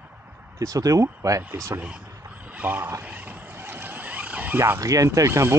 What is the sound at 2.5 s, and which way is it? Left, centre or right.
Speech, right.